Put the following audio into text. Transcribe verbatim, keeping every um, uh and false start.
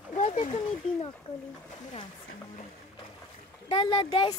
Guarda con i binocoli. Grazie, amore. Dalla destra.